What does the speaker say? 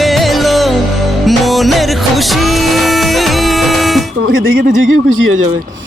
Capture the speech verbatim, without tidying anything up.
এলো মনের খুশি। তোমাকে দেখে তো যে কেউ খুশি হয়ে যাবে।